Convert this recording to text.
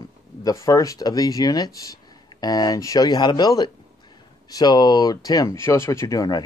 the first of these units and show you how to build it. So, Tim, show us what you're doing right here.